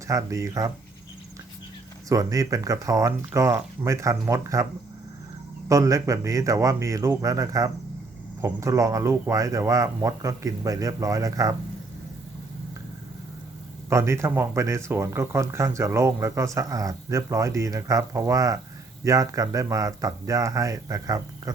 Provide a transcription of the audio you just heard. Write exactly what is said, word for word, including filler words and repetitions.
ชาติดีครับ ส่วนนี้เป็นกระท้อนก็ไม่ทันมดครับ ต้นเล็กแบบนี้แต่ว่ามีลูกแล้วนะครับ ผมทดลองเอาลูกไว้แต่ว่ามดก็กินไปเรียบร้อยแล้วครับ ตอนนี้ถ้ามองไปในสวนก็ค่อนข้างจะโล่งแล้วก็สะอาดเรียบร้อยดีนะครับ เพราะว่าญาติกันได้มาตัดหญ้าให้นะครับก็